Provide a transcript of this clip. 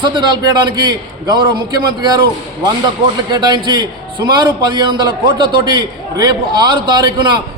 వసతి కల్పించడానికి గౌరవ ముఖ్యమంత్రి గారు 100 కోట్లు కేటాయించి సుమారు 1500 కోట్లతోటి రేపు 6 తారీఖున.